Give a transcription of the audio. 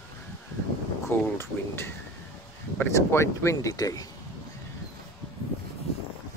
Cold wind. But it's quite windy day.